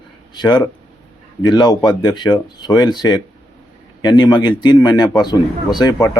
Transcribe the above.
शहर जिल्हा उपाध्यक्ष सोहेल शेख यांनी मागील 3 महिन्यापासून वसई फाटा.